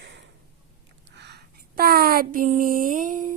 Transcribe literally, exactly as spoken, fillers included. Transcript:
Barbie'miz.